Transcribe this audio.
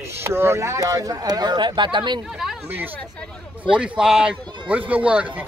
Sure, you guys are here. But I mean, At least 45. What is the word? If you